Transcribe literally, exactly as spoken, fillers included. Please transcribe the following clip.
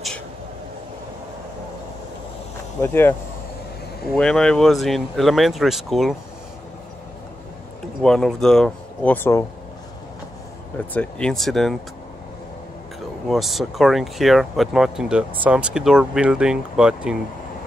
But yeah, when I was in elementary school, one of the also, let's say, incident was occurring here, but not in the Samski Door building, but in